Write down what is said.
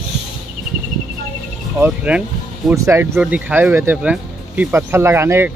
और फ्रेंड उस साइड जो दिखाए हुए थे फ्रेंड कि पत्थर लगाने।